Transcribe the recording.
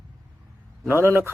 No.